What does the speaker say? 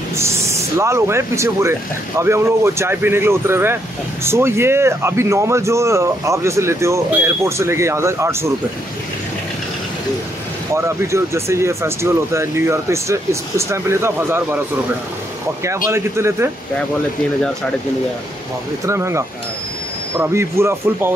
लाल हो गए पीछे पूरे। अभी हम लोग चाय पीने के लिए उतरे हुए हैं। सो ये अभी नॉर्मल जो आप जैसे लेते हो एयरपोर्ट से लेके यहाँ तक 800 रुपये, और अभी जो जैसे ये फेस्टिवल होता है न्यू ईयर, तो इस टाइम पे लेते हो आप 1000-1200 रुपये। और कैब वाले कितने लेते हैं? कैब वाले 3000, 3500। इतना महंगा। और अभी पूरा फुल पावर।